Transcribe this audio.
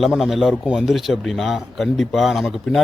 நம்ம எல்லாருக்கும் வந்துருச்சு அப்படின்னா கண்டிப்பாக நமக்கு பின்னாடி.